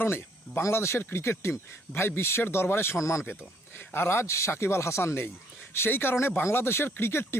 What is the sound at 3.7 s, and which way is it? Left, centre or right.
Speech, left.